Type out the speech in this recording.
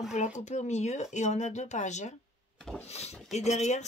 On peut la couper au milieu et on a deux pages. Hein. Et derrière,